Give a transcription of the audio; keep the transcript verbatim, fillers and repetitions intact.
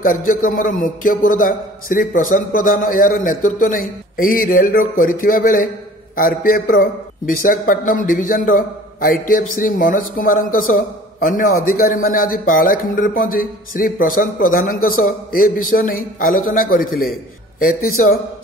କାର୍ଯ୍ୟକ୍ରମର ମୁଖ୍ୟ ପୁରୋଧା ଶ୍ରୀ ପ୍ରଶାନ୍ତ ପ୍ରଧାନ ଏହାର ନେତୃତ୍ୱ ନେଇ ଏହି ରେଲ ରୋକ କରିଥିବା ବେଳେ ଆରପିଏଫ୍ର ବିଶାଖାପାଟନମ ଡିଭିଜନର ଆଇଟିଏଫ୍ ଶ୍ରୀ ମନୋଜ କୁମାରଙ୍କ ସହ ଅନ୍ୟ ଅଧିକାରୀମାନେ ଆଜି ପାରଳାଖେମୁଣ୍ଡିରେ ପହଞ୍ଚି ଶ୍ରୀ ପ୍ରଶାନ୍ତ ପ୍ରଧାନଙ୍କ ସହ ଏ ବିଷୟ ନେଇ ଆଲୋଚନା କରିଥିଲେ। ଏଥିସହ।